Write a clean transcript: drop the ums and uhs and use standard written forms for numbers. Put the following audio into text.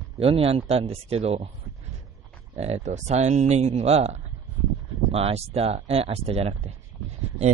4人あったんですけど、3人は、まあ明日、明日じゃなくて、